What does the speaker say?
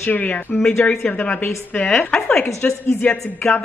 Nigeria. Majority of them are based there. I feel like it's just easier to gather